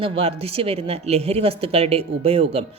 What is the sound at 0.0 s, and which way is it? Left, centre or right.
Speech, centre.